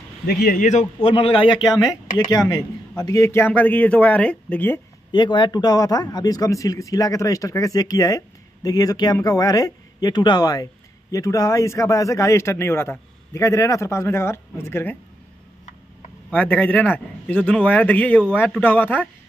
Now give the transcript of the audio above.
देखिए ये जो ओल्ड मॉडल गाड़ी का कैम है, ये कैम है। और देखिए कैम का देखिए ये जो वायर है, देखिए एक वायर टूटा हुआ था, अभी इसको हम सिला के थोड़ा स्टार्ट करके चेक किया है। देखिए ये जो कैम का वायर है ये टूटा हुआ है, ये टूटा हुआ है, इसका वजह से गाड़ी स्टार्ट नहीं हो रहा था। दिखाई दे रहा है ना, थोड़ा पास में देखा और नजदीक करके वायर दिखाई दे रहा है ना। ये जो दोनों वायर देखिए ये वायर टूटा हुआ था।